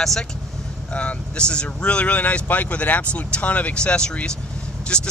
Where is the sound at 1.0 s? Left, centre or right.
Left.